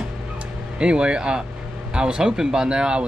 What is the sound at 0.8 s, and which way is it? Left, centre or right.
Speech, centre.